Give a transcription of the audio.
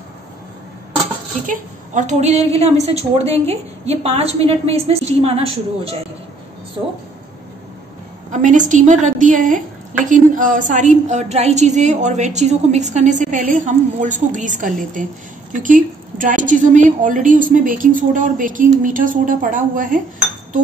ठीक है। और थोड़ी देर के लिए हम इसे छोड़ देंगे। ये 5 मिनट में इसमें स्टीम आना शुरू हो जाएगी। अब मैंने स्टीमर रख दिया है, लेकिन सारी ड्राई चीज़ें और वेट चीज़ों को मिक्स करने से पहले हम मोल्ड्स को ग्रीस कर लेते हैं, क्योंकि ड्राई चीज़ों में ऑलरेडी उसमें बेकिंग सोडा और बेकिंग मीठा सोडा पड़ा हुआ है, तो।